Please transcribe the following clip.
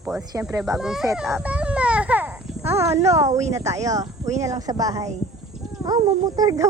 Tapos, syempre, bagong setup. Ah, no. Uwi na tayo. Uwi na lang sa bahay. Oh, mamotor daw.